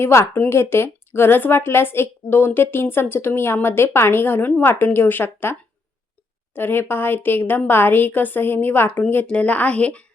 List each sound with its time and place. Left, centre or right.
0.0 s a woman's voice: left; by 10.1 s centre